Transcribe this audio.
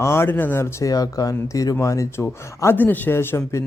ആടിനെ നേർച്ചയാക്കാൻ തീരുമാനിച്ചു. അതിനുശേഷം പിന്നെ.